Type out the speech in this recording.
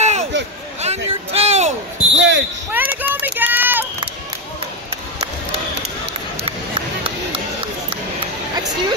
Good. On your toes. Bridge. Way to go, Miguel! Excuse